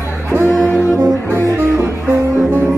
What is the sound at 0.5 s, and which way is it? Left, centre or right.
Music, left.